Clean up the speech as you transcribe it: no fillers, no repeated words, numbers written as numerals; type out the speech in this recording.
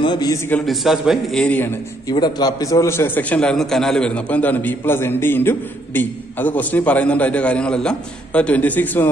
B is equal discharge by area ആണ്. ഇവിടെ ട്രാപ്പിസോയിഡൽ സെക്ഷനിലായിരുന്നു canal വരുന്നത്. അപ്പോൾ എന്താണ്? B plus ND into D. അത് ക്വസ്റ്റിനിൽ പറയുന്നുണ്ട് അതിന്റെ കാര്യങ്ങളെല്ലാം. അപ്പോൾ 26.